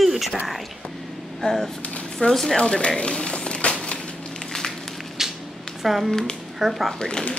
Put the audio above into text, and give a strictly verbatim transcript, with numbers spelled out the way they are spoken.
Huge bag of frozen elderberries from her property.